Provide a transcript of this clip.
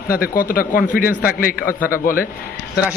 আপনাদের কতটা কনফিডেন্স থাকলে এই কথাটা বলে। তো।